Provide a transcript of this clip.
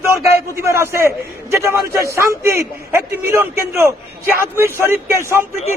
দরগায় প্রতিবার আসে, যেটা মানুষের শান্তির একটি মিলন কেন্দ্র, সে আজমির শরীফকে সম্প্রীতির।